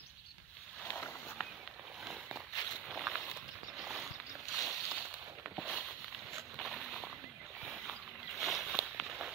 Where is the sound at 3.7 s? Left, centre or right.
Centre.